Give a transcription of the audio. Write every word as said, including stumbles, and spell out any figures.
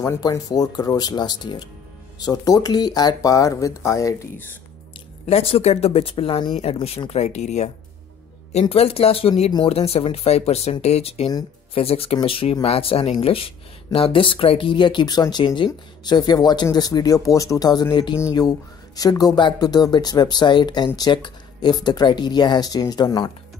one point four crores last year. So totally at par with I I Ts. Let's look at the BITS Pilani admission criteria. In twelfth class, you need more than seventy-five percent in physics, chemistry, maths and English. Now this criteria keeps on changing. So if you're watching this video post two thousand eighteen, you should go back to the BITS website and check if the criteria has changed or not.